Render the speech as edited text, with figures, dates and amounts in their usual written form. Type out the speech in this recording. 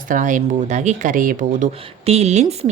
ಎಂಬುದಾಗಿ ಕರೆಯಬಹುದು. ಟಿ. ಲಿನ್ಸ್.